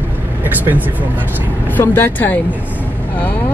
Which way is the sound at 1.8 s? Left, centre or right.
Left.